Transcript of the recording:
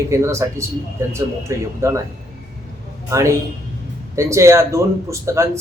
केंद्रासाठी त्यांचं मोठं योगदान आहे आणि त्यांच्या या दोन पुस्तकांचं.